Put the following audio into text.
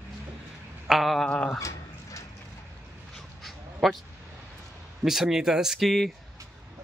A pojď. Vy se mějte hezky.